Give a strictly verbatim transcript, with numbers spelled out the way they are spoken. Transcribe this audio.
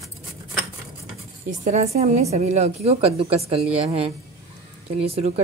इस तरह से हमने सभी लौकी को कद्दूकस कर लिया है। चलिए शुरू कर।